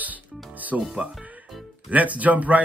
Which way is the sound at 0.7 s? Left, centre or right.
Centre.